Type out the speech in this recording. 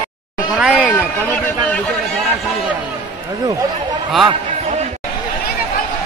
করাই না কমিটির কাজ ভিতরে। হ্যাঁ।